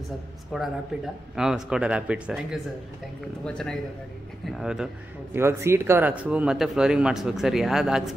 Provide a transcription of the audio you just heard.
Sir, Skoda Rapid? ಹಾಂ, Skoda Rapid sir. Thank you sir, thank you. ತುಂಬ ಚೆನ್ನಾಗಿದೆ ಗಾಡಿ. ಹೌದು, ಇವಾಗ ಸೀಟ್ ಕವರ್ ಹಾಕ್ಸ್ಬೇಕು ಮತ್ತು ಫ್ಲೋರಿಂಗ್ ಮಾಡಿಸ್ಬೇಕು ಸರ್. ಯಾವ್ದು.